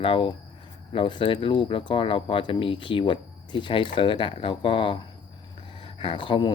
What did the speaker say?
เรา search รูปแล้วก็เราพอจะมี keyword ที่ใช้ search อะเราก็ หาข้อมูล